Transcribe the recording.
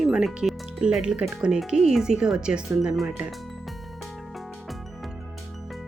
మనకి లడ్లు కట్టుకునేకి ఈజీగా వచ్చేస్తుంది అనమాట.